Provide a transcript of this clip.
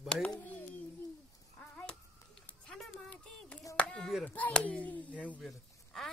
भाइ। उभिएर, यहाँ उभिएर।